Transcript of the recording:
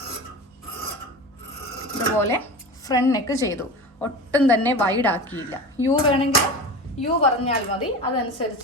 ഇതുപോലെ front neck ചെയ്തു. ഒട്ടും തന്നെ വൈഡാക്കിയില്ല. യു വേണമെങ്കിൽ യു പറഞ്ഞാൽ മതി, അതനുസരിച്ച്.